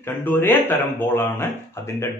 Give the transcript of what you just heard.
രണ്ടും ഒരേ തരം ബോളാണ്. അതിന്റെ